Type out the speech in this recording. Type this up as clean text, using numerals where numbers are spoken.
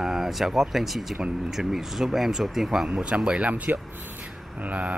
Trả góp thì anh chị chỉ còn chuẩn bị giúp em số tiền khoảng 175 triệu là.